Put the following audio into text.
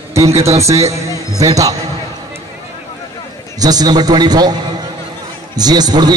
Team की तरफ से बेटा Jersey number 24 GS.